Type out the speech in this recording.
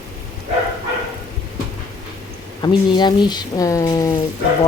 আমি নিরামিষ।